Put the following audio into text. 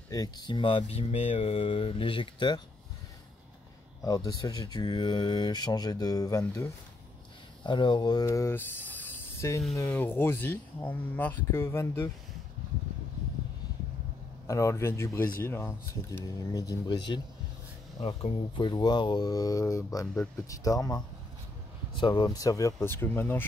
Et qui m'a abîmé l'éjecteur. Alors de ce fait j'ai dû changer de 22. Alors c'est une Rossi en marque 22. Alors elle vient du Brésil, hein, c'est du Made in Brésil. Alors comme vous pouvez le voir, une belle petite arme, hein. Ça va me servir parce que maintenant je